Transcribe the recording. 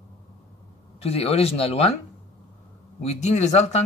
to the original one ويديني resultant.